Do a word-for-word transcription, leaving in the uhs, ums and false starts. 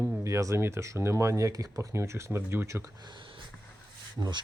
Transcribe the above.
Я замітив, що нема ніяких пахнючок, смердючок. Ну,